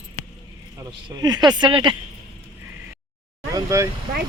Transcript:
రసోలట. Bye.